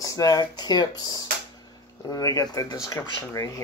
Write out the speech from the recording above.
Snack tips. And they got the description right here.